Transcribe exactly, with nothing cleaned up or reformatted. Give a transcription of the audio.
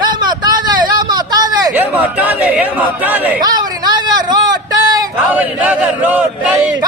ஏமாத்தாதே, ஏமாத்தாதே, ஏமாற்றாதே, ஏமாற்றாதே. காவிரி நகர் ரோட்டை, காவிரி நகர் ரோட்டை.